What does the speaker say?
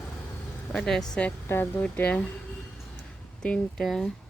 কয়টা আছে? একটা, দুইটা, তিনটা।